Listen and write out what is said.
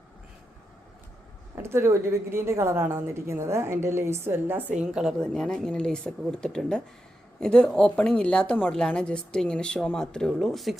അടുത്തൊരു ഒലിവ് ഗ്രീന്റെ കളറാണ് വന്നിരിക്കുന്നത്. അതിന്റെ ലേസും എല്ലാം സെയിം കളർ തന്നെയാണ്. ഇങ്ങനെ ലേസൊക്കെ കൊടുത്തിട്ടുണ്ട്. ഇത് ഓപ്പണിംഗ് ഇല്ലാത്ത മോഡലാണ്. ജസ്റ്റ് ഇങ്ങനെ ഷോ മാത്രമേ ഉള്ളൂ. 6.